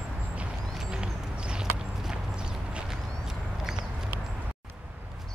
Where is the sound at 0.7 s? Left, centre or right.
Centre.